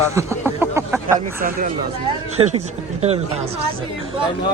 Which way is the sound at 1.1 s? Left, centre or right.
Right.